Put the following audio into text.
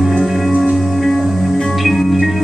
(no speech)